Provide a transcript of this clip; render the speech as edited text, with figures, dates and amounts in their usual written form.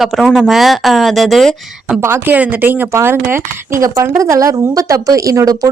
அப்புறம் நம்ம அதாவது பாக்கியா இருந்துட்டு, இங்கே பாருங்க, நீங்கள் பண்ணுறதெல்லாம் ரொம்ப தப்பு. என்னோட பொண்ணு.